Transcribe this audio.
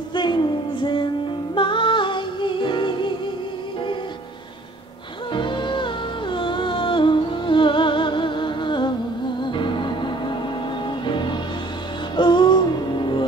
Things in my ear. Ooh.